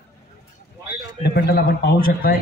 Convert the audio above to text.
डिफेंडरला आपण पाहू शकताय.